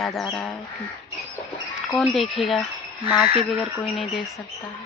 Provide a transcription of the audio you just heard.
याद आ रहा है कि कौन देखेगा, माँ के बगैर कोई नहीं देख सकता है।